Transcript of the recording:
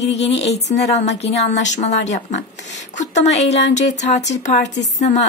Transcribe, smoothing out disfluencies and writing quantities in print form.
Yeni eğitimler almak, yeni anlaşmalar yapmak. Kutlama, eğlence, tatil, parti, sinema.